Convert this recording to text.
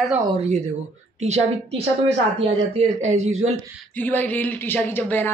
और ये देखो टीशा तो मेरे साथ ही आ जाती है एज यूजुअल, क्योंकि भाई डेली टीशा की जब वैन।